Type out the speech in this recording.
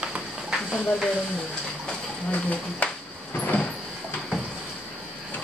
Isang barbero mo. Mga.